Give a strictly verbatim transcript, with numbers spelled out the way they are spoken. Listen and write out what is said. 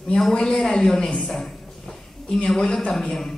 Mi abuela era leonesa y mi abuelo también.